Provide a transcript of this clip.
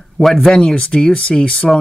What venues do you see Slow